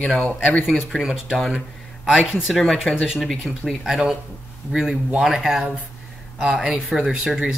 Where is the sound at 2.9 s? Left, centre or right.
Centre.